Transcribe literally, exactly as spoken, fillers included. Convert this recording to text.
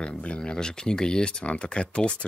Блин, у меня даже книга есть, она такая толстая,